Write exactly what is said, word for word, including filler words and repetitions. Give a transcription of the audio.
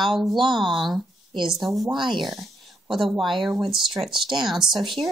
How long is the wire? Well, the wire would stretch down. So here